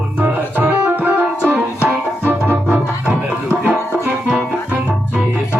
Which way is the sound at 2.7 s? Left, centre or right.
Right.